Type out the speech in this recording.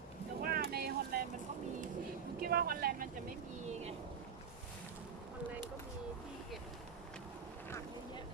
แต่ว่าในฮอลแลนด์มันก็มีหนูคิดว่าฮอลแลนด์มันจะไม่มีไง ฮอลแลนด์ก็มีที่เก็บ ผักเยอะแยะ